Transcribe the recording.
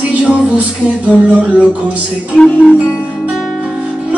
Si yo busqué dolor, lo conseguí.